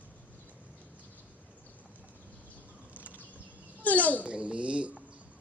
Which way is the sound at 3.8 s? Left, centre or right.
Left.